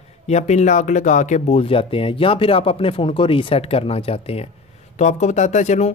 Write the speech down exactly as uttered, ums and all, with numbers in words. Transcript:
या pin lock लगा के भूल जाते हैं, या फिर आप अपने फ़ोन को रीसेट करना चाहते हैं। तो आपको बताता चलूँ।